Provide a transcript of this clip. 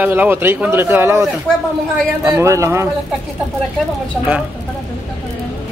La otra, ¿y cuando le queda la otra? Después vamos a ir vamos a verla, ajá. Esta aquí está para acá, vamos a echar la otra. Espérate, ahorita.